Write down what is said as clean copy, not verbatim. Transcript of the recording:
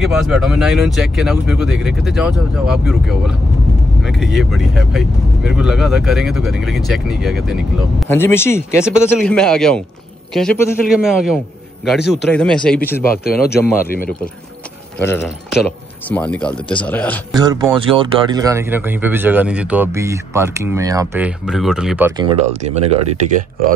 के पास बैठा हूँ मैं, ना इन्होंने चेक किया ना कुछ, मेरे को देख रहे, कहते जाओ जाओ जाओ, आप क्यों रुके हो बोला। मैं कहा ये बढ़िया है भाई, मेरे को लगा था करेंगे तो करेंगे, लेकिन चेक नहीं किया, कहते निकलो। हाँ जी मिशी, कैसे पता चल गया मैं आ गया हूँ, कैसे पता चल गया मैं आ गया हूँ? गाड़ी से उतरा एकदम ऐसे ही पीछे से भागते हुए ना, जंप मार रही है मेरे ऊपर। अरे, अरे, चलो सामान निकाल देते सारा यार। घर पहुंच गया और गाड़ी लगाने की ना कहीं पे भी जगह नहीं थी, तो अभी पार्किंग में यहाँ पे ब्रिग होटल की पार्किंग में डाल दी है मैंने गाड़ी, ठीक है। और